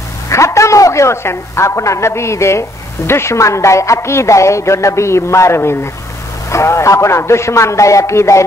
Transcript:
ختم ہو ڳئے ہوسن۔ آکھو نا، نبی دے دشمن دا عقیدہ ہے جو نبی مر ویندن۔ آکھو نا، دشمن دا عقیدہ ہے۔